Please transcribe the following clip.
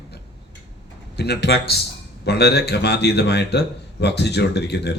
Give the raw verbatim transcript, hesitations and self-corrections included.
പിന്നെ ഡ്രഗ്സ് വളരെ ക്രമാതീതമായിട്ട് വർദ്ധിച്ചുകൊണ്ടിരിക്കുന്ന ഒരു.